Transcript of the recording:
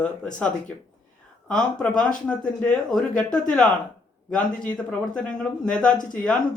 സാധിക്കും. ആ പ്രഭാഷണത്തിന്റെ ഒരു ഘട്ടത്തിലാണ് ഗാന്ധി ചെയ്ത പ്രവർത്തനങ്ങളും നേതാജി ചെയ്യാൻ